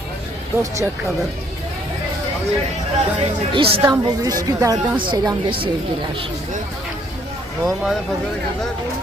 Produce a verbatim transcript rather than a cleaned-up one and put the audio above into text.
Dostça kalın. İstanbul Üsküdar'dan selam ve sevgiler. Normalde pazara kadar.